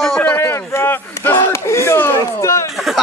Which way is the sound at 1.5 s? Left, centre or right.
Left.